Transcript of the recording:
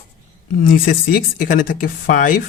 নিচে 6, এখানে থাকে 5।